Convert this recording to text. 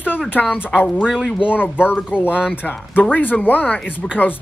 Other times I really want a vertical line tie. The reason why is because